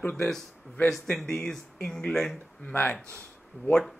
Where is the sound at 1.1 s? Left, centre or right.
Centre.